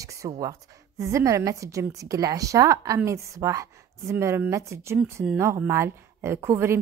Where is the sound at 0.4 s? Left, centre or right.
Centre.